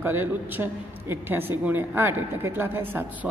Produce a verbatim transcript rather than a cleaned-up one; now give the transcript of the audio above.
કરેલું જ છે. અઠ્યાસી ગુણ્યા આઠ એટલે કેટલા થાય? સાતસો.